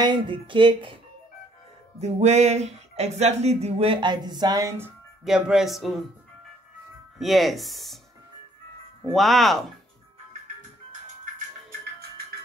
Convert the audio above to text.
The cake the way, exactly the way I designed Gabriel's own. Yes. Wow.